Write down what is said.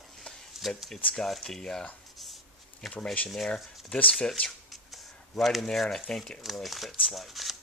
But it's got the information there. But this fits right in there, and I think it really fits like